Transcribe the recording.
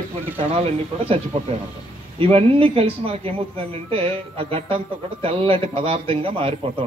కణాలన్నీ కూడా చచ్చిపోతాయి అన్నమాట. ఇవన్నీ కలిసి మనకి ఏమవుతుందంటే ఆ గట్టంతా కూడా తెల్లటి పదార్థంగా మారిపోతూ.